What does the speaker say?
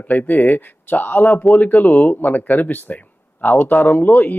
అట్లయితే చాలా పోలికలు మనకు కనిపిస్తాయి. ఆ అవతారంలో ఈ